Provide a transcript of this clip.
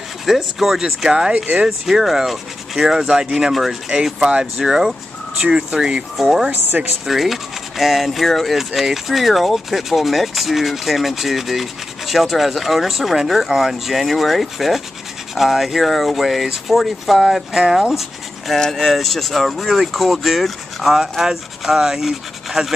This gorgeous guy is Hero. Hero's ID number is A5023463, and Hero is a 3-year-old pit bull mix who came into the shelter as an owner surrender on January 5th. Hero weighs 45 pounds and is just a really cool dude. As he has been